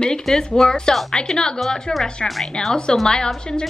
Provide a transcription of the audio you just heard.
Make this work. So I cannot go out to a restaurant right now. So my options are